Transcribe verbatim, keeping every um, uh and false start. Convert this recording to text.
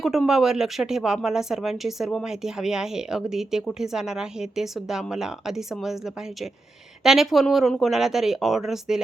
कुटुंबावर लक्ष ठेवा. मला सर्वांची सर्व माहिती हवी आहे. अगदी ते कुठे जाणार आहे ते सुद्धा मला आधी समजलं पाहिजे. त्याने फोनवरून कोणाला तरी ऑर्डर्स दिल्या.